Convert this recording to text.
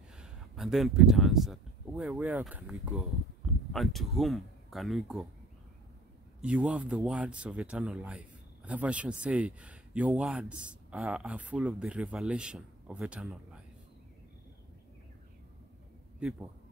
And then Peter answered, where can we go? And to whom can we go? You have the words of eternal life. The version say, your words are full of the revelation of eternal life. People,